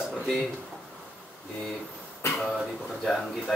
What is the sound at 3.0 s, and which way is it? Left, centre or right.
Speech, centre.